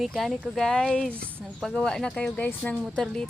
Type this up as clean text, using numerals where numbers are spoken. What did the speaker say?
Mekaniko guys. Nagpagawa na kayo guys ng motor dito.